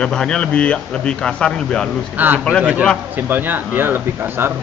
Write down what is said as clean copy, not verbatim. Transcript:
Ya bahannya lebih kasar, lebih halus gitu. Simpelnya gitu gitulah. Simpelnya dia lebih kasar.